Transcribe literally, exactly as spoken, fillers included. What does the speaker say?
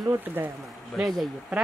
लौट गया माल, ले जाइए।